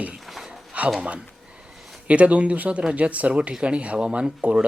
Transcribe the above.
हवामान. येत्या 2 दिवसात राज्यात सर्व ठिकाणी हवामान कोरडं.